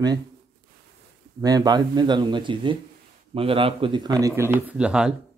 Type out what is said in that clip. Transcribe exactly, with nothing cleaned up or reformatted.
में मैं बाद में डालूँगा चीज़ें, मगर आपको दिखाने के लिए फ़िलहाल।